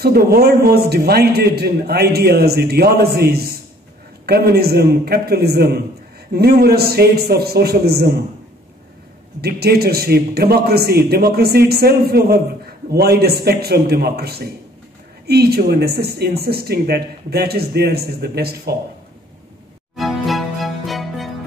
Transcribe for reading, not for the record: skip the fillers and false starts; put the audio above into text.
So the world was divided in ideas, ideologies, communism, capitalism, numerous shades of socialism, dictatorship, democracy, democracy itself of a wide spectrum democracy. Each one insisting that that is theirs is the best form.